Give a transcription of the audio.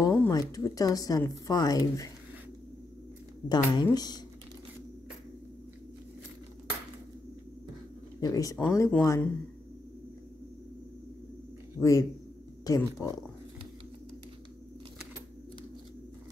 My 2005 dimes, there is only one with dimple.